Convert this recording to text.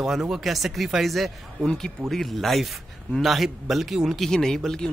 जवानों का क्या सेक्रीफाइस है, उनकी पूरी लाइफ, ना ही बल्कि उनकी ही नहीं बल्कि।